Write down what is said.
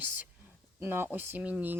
На осіменіння.